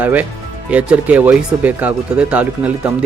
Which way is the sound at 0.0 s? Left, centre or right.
Centre.